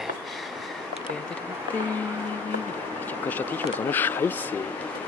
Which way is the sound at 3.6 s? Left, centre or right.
Left.